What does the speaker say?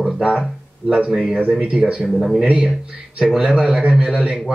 Abordar las medidas de mitigación de la minería. Según la Real Academia de la Lengua,